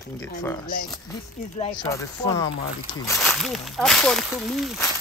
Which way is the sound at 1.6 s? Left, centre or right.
Centre.